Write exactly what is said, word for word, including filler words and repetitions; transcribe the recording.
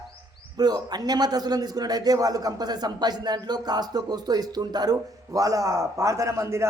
ఇప్పుడు అన్య మతస్థులను తీసుకున్నట్టయితే వాళ్ళు కంపల్సరీ సంపాదించిన దాంట్లో కాస్తో కోస్తో ఇస్తుంటారు. వాళ్ళ ప్రార్థన మందిర.